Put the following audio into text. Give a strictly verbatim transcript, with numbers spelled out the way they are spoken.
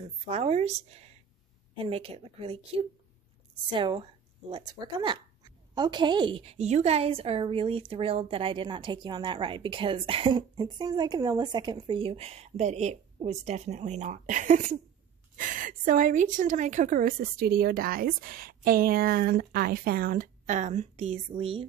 Flowers and make it look really cute. So let's work on that. Okay, you guys are really thrilled that I did not take you on that ride because it seems like a millisecond for you, but it was definitely not. So I reached into my Kokorosa Studio dies and I found um, these leaves.